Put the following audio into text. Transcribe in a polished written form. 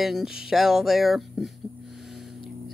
Shell there.